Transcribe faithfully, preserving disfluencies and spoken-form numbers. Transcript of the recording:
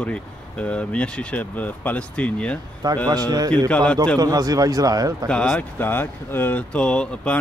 Który mieści się w, w Palestynie. Tak właśnie pan kilka lat temu. doktor Nazywa Izrael. Tak, tak, tak. To pan